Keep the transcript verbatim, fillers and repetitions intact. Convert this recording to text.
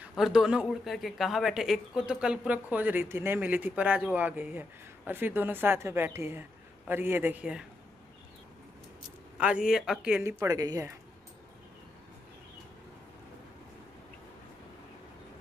और दोनों उड़ करके कहाँ बैठे, एक को तो कल पूरा खोज रही थी, नहीं मिली थी, पर आज वो आ गई है और फिर दोनों साथ में बैठी है। और ये देखिए आज ये अकेली पड़ गई है।